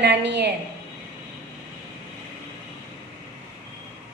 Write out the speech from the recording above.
बनानी है।